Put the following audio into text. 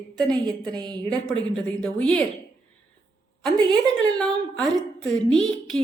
எத்தனை எத்தனை இடர்படுகின்றது இந்த உயிர். அந்த ஏதங்களெல்லாம் அறுத்து நீக்கி.